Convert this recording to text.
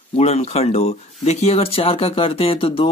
गुणनखंड हो। देखिए अगर 4 का करते हैं तो 2।